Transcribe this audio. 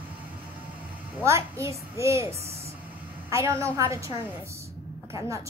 What is this? I don't know how to turn this. Okay, I'm not.